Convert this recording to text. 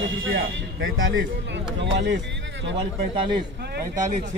रुपया 43 44 44 45 45।